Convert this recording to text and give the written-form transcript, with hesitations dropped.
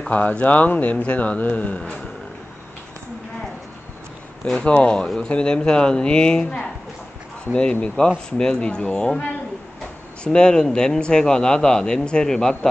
가장 냄새나는. Smell. 그래서 요새 냄새나는이 Smell. Smell입니까? Smelly죠. Smelly. Smell은 냄새가 나다, 냄새를 맡다.